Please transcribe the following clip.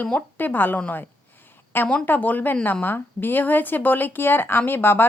মোটে ভালো নয়। এমনটা বলবেন না মা, বিয়ে হয়েছে বলে কি আর আমি বাবার।